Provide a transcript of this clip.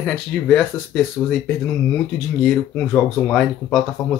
Diversas pessoas aí perdendo muito dinheiro com jogos online, com plataformas.